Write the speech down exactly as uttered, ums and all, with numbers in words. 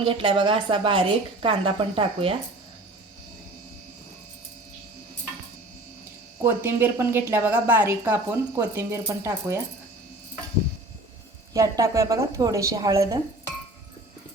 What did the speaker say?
घेतलाय बघा असा बारीक कांदा पण टाकूया. कोथिंबीर पण घेतल्या बघा बारीक कापून, कोथिंबीर पण टाकूया. यात टाकूया बघा थोडीशी हळद.